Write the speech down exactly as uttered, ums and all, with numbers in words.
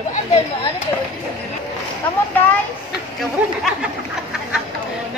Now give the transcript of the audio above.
Kamot, guys.